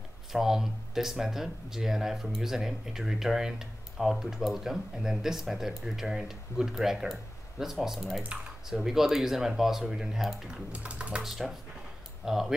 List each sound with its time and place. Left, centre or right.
0.3 s speech: centre
10.7 s typing: centre
11.2 s speech: centre
12.3 s typing: centre